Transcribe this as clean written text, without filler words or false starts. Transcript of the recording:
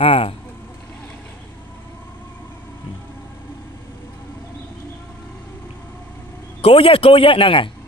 គួយគួយហ្នឹងហើយ។